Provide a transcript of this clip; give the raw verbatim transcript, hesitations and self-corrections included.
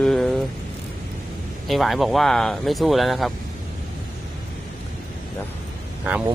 ไอ้หวายบอกว่าไม่สู้แล้วนะครับ เดี๋ยว หามุม